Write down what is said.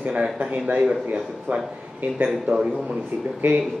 Esta agenda de diversidad sexual en territorios o municipios que